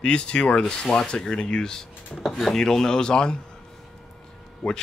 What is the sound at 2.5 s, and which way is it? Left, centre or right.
Speech, centre.